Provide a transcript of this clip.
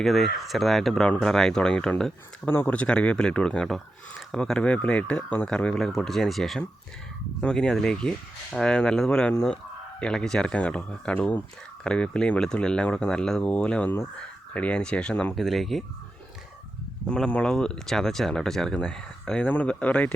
ഇത് ചെറുതായിട്ട് ബ്രൗൺ കളറായി തുടങ്ങിയിട്ടുണ്ട്. അപ്പോൾ നമുക്ക് കുറച്ച് കറിവേപ്പില ഇട്ട് കൊടുക്കാം കേട്ടോ. അപ്പോൾ കറിവേപ്പില ഇട്ട് ഒന്ന് കറിവേപ്പിലൊക്കെ പൊട്ടിച്ചതിന് ശേഷം നമുക്കിനി അതിലേക്ക് നല്ലതുപോലെ ഒന്ന് ഇളക്കി ചേർക്കാം കേട്ടോ. കടുവും കറിവേപ്പിലയും വെളുത്തുള്ളിയും എല്ലാം കൂടെ ഒക്കെ നല്ലതുപോലെ ഒന്ന് റെഡിയായതിന് ശേഷം നമുക്കിതിലേക്ക് നമ്മളെ മുളക് ചതച്ചതാണ് കേട്ടോ ചേർക്കുന്നത്. അതായത് നമ്മൾ വെറൈറ്റി.